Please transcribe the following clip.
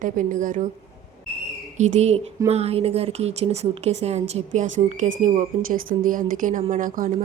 పిన్నుగారు. ఇది మా ఆయన గారికి ఇచ్చిన సూట్ కేసే అని చెప్పి ఆ సూట్ కేసుని ఓపెన్ చేస్తుంది. అందుకేనమ్మా నాకు అనుమానం.